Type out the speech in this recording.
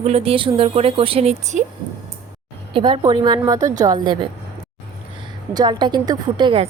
দিয়ে সুন্দর করে কষে নিচ্ছি। এবার পরিমাণ মতো জল দেবে। জলটা কিন্তু ফুটে গেছে।